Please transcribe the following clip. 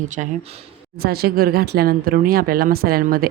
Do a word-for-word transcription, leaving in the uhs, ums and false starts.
घ्यायचे आहे. फणसाचे गर घातल्यानंतरही आपल्याला मसाल्यांमध्ये.